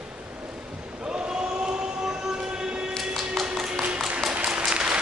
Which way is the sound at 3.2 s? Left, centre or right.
Centre.